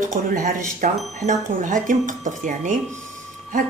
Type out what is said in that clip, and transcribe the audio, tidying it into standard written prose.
تقولوا لها الرشته، حنا نقولوا لها تيمقطفت يعني.